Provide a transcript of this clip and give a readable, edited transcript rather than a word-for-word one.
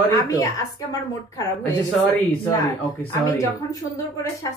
আমি আজকে আমার মুড খারাপ হয়ে গেছে। Sorry, okay, sorry. আমি যখন সুন্দর করে।